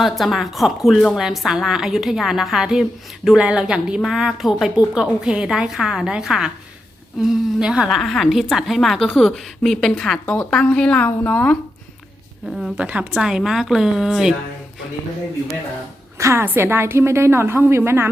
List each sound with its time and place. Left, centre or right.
0.0 s a woman's voice: centre
10.2 s speech: centre
11.2 s speech: left
12.7 s a woman's voice: right
13.2 s a woman's voice: centre
16.1 s a woman's voice: right